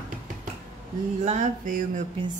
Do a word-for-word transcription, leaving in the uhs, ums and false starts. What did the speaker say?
Lavei o meu pincel.